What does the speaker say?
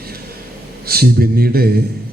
Shri ബെന്നിയുടെ.